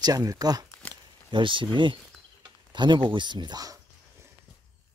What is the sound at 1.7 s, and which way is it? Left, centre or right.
Speech, right.